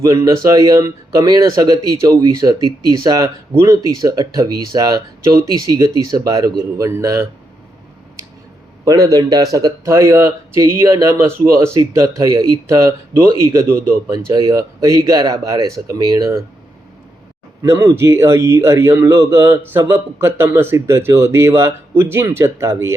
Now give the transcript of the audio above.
વન્નસયમ કમેણ સગતિ 24 તિત્તીસા ગુણતીસ અઠ્ઠવીસા ચૌતીસી ગતિસ 12 ગુરુવન્ના. પણદંડા સકથય ચેય નામ સુ અસિદ્ધ થય ઇથ દો ઈગ દો દો પંચય અહિગારા બારે સકમેણ. નમુ જે અઈ અરિયમ લોગ સવ પુખતમ સિદ્ધ જો દેવા ઉજ્જીમ ચત્તાવે.